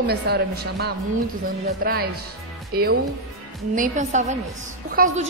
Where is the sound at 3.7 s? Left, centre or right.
Centre.